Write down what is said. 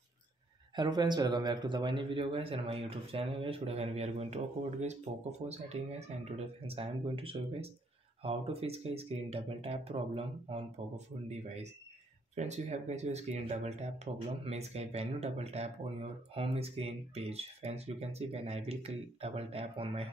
Hello friends, welcome back to the my new video guys and my YouTube channel guys. Today when we are going to talk about guys Pocophone setting guys, and today friends I am going to show you guys how to fix guys screen double tap problem on Pocophone device. Friends, you have guys your screen double tap problem means guys when you double tap on your home screen page, friends you can see when I will double tap on my